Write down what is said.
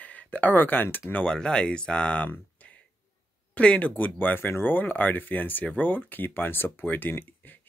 The arrogant Noah Lyles, playing the good boyfriend role or the fiancé role, keep on supporting.